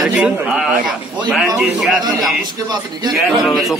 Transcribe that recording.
उसके बाद नहीं।